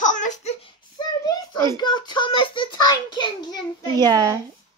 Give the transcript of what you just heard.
So these are got Thomas the Tank Engine faces. Yeah.